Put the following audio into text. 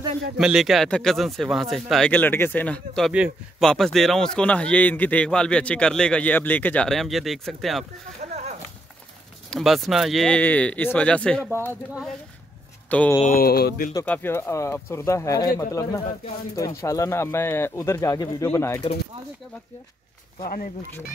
मैं लेके आया था कज़न से, वहाँ से ताए के लड़के से ना, तो अब ये वापस दे रहा हूँ उसको ना। ये इनकी देखभाल भी अच्छी कर लेगा। ये अब लेके जा रहे हैं हम, ये देख सकते हैं आप। बस ना ये इस वजह से तो दिल तो काफ़ी अफसुर्दा है मतलब ना। तो इंशाल्लाह ना मैं उधर जाके वीडियो बनाया करूँगा।